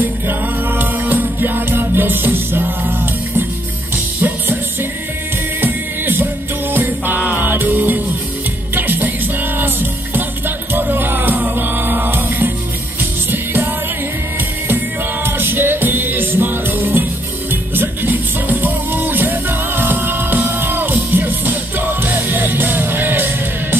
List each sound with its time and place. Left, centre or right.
0.0 s music: right
5.6 s music: right
15.2 s music: right